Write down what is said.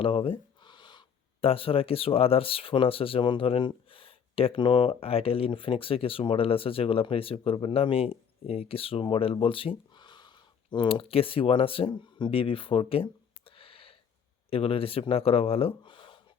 হবে। তাছাড়া কিছু আদার্স ফোন আছে, যেমন ধরেন টেকনো, আইটেল, ইনফিনিক্সের কিছু মডেল আছে যেগুলো আপনি রিসিভ করবেন না। আমি এই কিছু মডেল বলছি। KC1 আছে, BB4K, এগুলো রিসিভ না করা ভালো।